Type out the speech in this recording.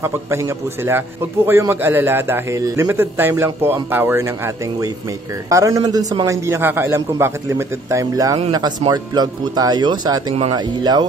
Makapagpahinga po sila. Huwag po kayo mag-alala dahil limited time lang po ang power ng ating Wavemaker. Para naman dun sa mga hindi nakakaalam kung bakit limited time lang, naka-smart plug po tayo sa ating mga ilaw.